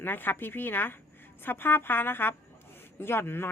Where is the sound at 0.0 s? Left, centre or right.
Left.